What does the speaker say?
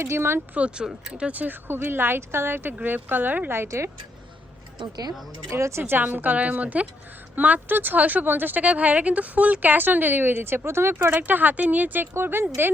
Demand প্রচুর। এটা হচ্ছে খুবই লাইট কালার, একটা গ্রেপ কালার লাইটের। ওকে, এটা হচ্ছে জাম কালারের মধ্যে মাত্র 650 টাকায়। ভাইরা কিন্তু full cash on delivery দিচ্ছে। প্রথমে প্রোডাক্টটা হাতে নিয়ে চেক করবেন, দেন।